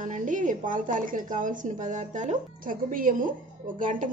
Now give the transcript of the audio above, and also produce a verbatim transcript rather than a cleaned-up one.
అండి పాల తాలికలకు కావాల్సిన పదార్థాలు: సగ్గుబియ్యము ఒక గంట.